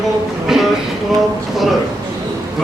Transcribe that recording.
16 fuqaro.